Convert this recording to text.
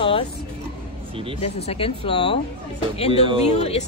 See this? There's a second floor. And the wheel is